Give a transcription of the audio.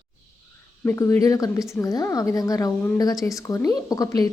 మీకు వీడియోలో కనిపిస్తుంది కదా, ఆ విధంగా రౌండ్గా చేసుకొని ఒక ప్లేట్.